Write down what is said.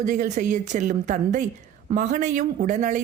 பூஜைகள் செய்யச் செல்லும் தந்தை மகனையும் உடனழை.